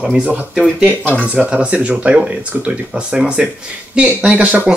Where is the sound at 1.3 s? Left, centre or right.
Right.